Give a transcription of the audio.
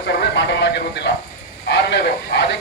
Survey ಮಾಡಲಾಗಿರುವುದಿಲ್ಲ. ಆರನೇದು.